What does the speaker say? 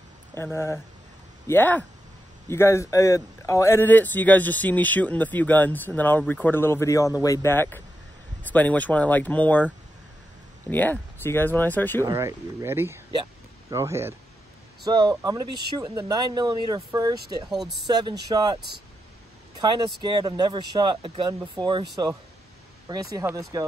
And yeah, you guys, I'll edit it so you guys just see me shooting the few guns, and then I'll record a little video on the way back explaining which one I liked more. And yeah, see you guys when I start shooting. All right, you ready? Yeah. Go ahead. So I'm gonna be shooting the 9mm first. It holds 7 shots. Kind of scared. I've never shot a gun before, so we're gonna see how this goes.